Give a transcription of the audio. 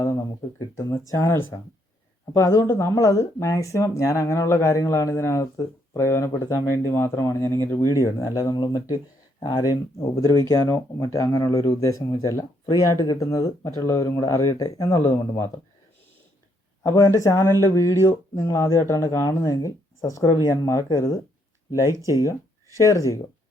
നമുക്ക് കിട്ടുന്ന ചാനൽസാണ്. അപ്പോൾ അതുകൊണ്ട് നമ്മളത് മാക്സിമം, ഞാൻ അങ്ങനെയുള്ള കാര്യങ്ങളാണ് ഇതിനകത്ത് പ്രയോജനപ്പെടുത്താൻ വേണ്ടി മാത്രമാണ് ഞാനിങ്ങനെ ഒരു വീഡിയോ ഇടുന്നത്. അല്ലാതെ നമ്മൾ മറ്റ് ആരെയും ഉപദ്രവിക്കാനോ മറ്റ് അങ്ങനെയുള്ളൊരു ഉദ്ദേശം വെച്ചല്ല, ഫ്രീ ആയിട്ട് കിട്ടുന്നത് മറ്റുള്ളവരും കൂടെ അറിയട്ടെ എന്നുള്ളത് കൊണ്ട് മാത്രം. അപ്പോൾ എന്റെ ചാനലിലെ വീഡിയോ നിങ്ങൾ ആദ്യമായിട്ടാണ് കാണുന്നതെങ്കിൽ സബ്സ്ക്രൈബ് ചെയ്യാൻ മറക്കരുത്, ലൈക്ക് ചെയ്യുക, ഷെയർ ചെയ്യുക.